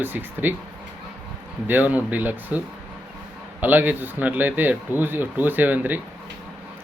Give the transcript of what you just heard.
63 Devanur deluxe. అలాగే చూసుకున్నట్లయితే 273.